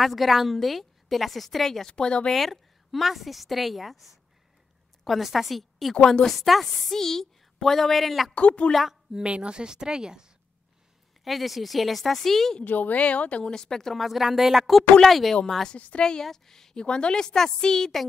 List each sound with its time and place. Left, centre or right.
0.0 s a woman's voice: centre
1.9 s speech: centre
2.3 s a woman's voice: centre
8.4 s speech: left
9.1 s speech: centre
11.2 s a woman's voice: centre
12.6 s a woman's voice: left; by 15.3 s centre
15.7 s speech: left